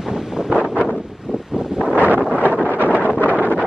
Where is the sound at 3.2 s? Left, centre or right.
Right.